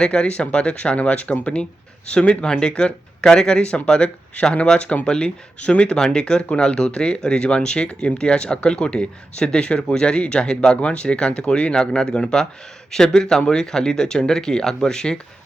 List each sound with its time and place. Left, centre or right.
0.0 s speech: centre